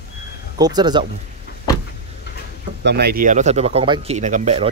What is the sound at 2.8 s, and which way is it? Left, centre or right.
Speech, right.